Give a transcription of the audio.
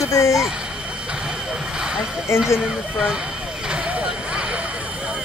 To be. That's the engine in the front.